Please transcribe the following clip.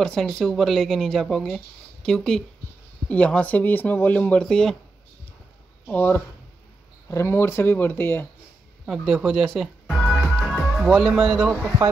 से ऊपर लेके नहीं जा पाओगे, क्योंकि यहाँ से भी इसमें वॉल्यूम बढ़ती है और रिमोट से भी बढ़ती है। अब देखो जैसे वॉल्यूम मैंने देखो।